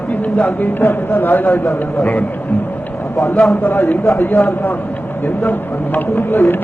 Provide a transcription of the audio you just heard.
செஞ்சு அங்க இஸ்லா செஞ்சா லா இலாஹ இல்லல்லாஹ். அப்ப அல்லாஹ் தஆலா எங்க ஹையா இருக்கான், எந்த அந்த மக்லூக்ல எந்த